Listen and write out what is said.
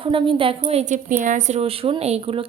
এখন আমি দেখো এই যে পেঁয়াজ রসুন এইগুলো।